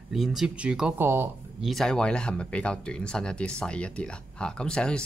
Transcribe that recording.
連接住嗰個耳仔位咧，係咪比較短身一啲、細一啲啊？嚇，咁成。